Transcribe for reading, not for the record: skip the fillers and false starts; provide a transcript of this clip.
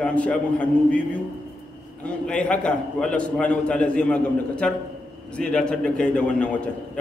Amshi abin hannu biyu biyu. An ai haka, to Allah subhanahu wataala zai ma gamdakatar, zai datar da kai da wannan watan.